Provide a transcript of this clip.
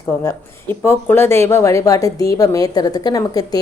இப்போது குலதெய்வ வழிபாட்டு தீபம் ஏற்றுறதுக்கு நமக்கு.